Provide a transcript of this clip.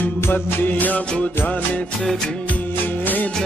बत्तियां बुझाने से भी।